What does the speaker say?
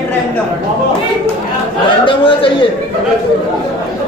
Random होना चाहिए।